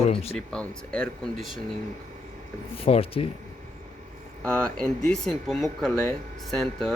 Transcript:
Rooms. £43, air conditioning. 40. And this in Pamukkale Center.